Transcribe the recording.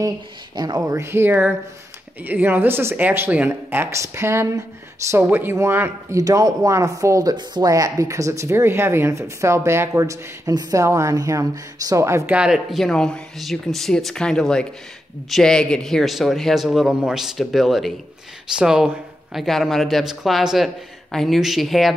And over here, you know, this is actually an X pen. So what you want, you don't want to fold it flat because it's very heavy, and if it fell backwards and fell on him. So I've got it, you know, as you can see, it's kind of like jagged here, so it has a little more stability. So I got them out of Deb's closet. I knew she had